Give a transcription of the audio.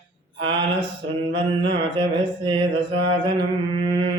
ఆనశృణ్వన్నోతిభిః సేదసాదనం.